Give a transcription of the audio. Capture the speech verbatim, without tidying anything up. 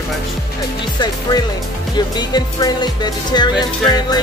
Much. You say friendly. You're vegan friendly, vegetarian, vegetarian friendly.